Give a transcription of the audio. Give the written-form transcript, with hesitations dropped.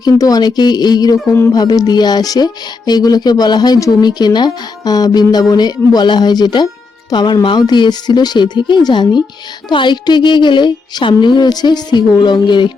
কিন্তু অনেকেই এইরকমভাবে দিয়ে আসে। এইগুলোকে বলা হয় জমি কেনা, বৃন্দাবনে বলা হয় যেটা। তো আমার মাও দিয়ে এসেছিলো, সেই থেকেই জানি। তো আরেকটু এগিয়ে গেলে সামনেই রয়েছে শ্রী গৌরাঙ্গের।